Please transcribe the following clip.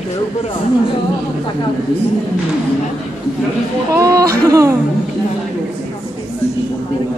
Oh.